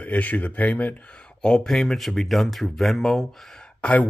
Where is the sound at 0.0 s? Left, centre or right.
Left.